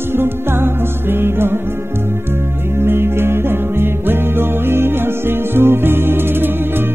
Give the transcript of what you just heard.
Disfrutamos tú y yo. Hoy me queda el recuerdo y me hace sufrir.